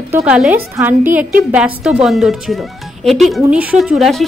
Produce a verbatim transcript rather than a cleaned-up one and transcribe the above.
কালে স্থানটি একটি ব্যস্ত বন্দর ছিল। এটি উনিশশো চুরাশি।